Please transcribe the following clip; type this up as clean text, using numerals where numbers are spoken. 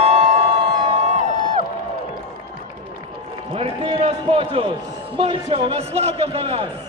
Martynas Pocius, Marčiau, mes laukiam tavęs.